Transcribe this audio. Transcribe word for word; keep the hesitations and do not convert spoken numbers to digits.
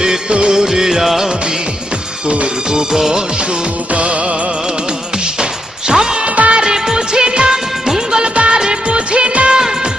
ভেতরে আমি করব বসবাস। সোমবার বুঝি না, মঙ্গলবার বুঝি না।